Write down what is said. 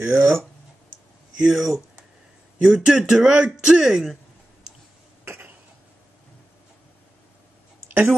Yeah. You did the right thing. Everyone.